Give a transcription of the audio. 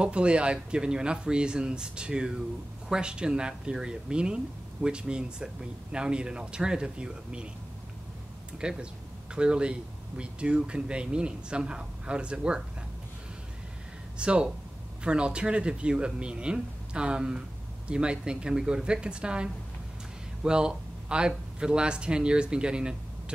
Hopefully I've given you enough reasons to question that theory of meaning, which means that we now need an alternative view of meaning. Okay, because clearly we do convey meaning somehow. How does it work then? So, for an alternative view of meaning, you might think, can we go to Wittgenstein? Well, I've, for the last 10 years, been getting into